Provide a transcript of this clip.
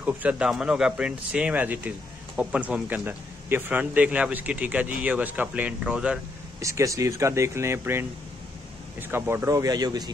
खूबसूरत दामन होगा, print same as it is open form के अंदर। ये फ्रंट देख लें आप इसकी, ठीक है जी। ये होगा इसका प्लेन ट्राउजर, इसके स्लीव्स का देख लें प्रिंट, इसका बॉर्डर हो गया, ये होगी इसकी।